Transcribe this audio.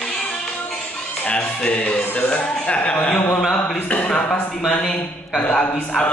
Asik. Coba. Pokoknya mohon maaf, beli stok napas di mana? Kagak habis.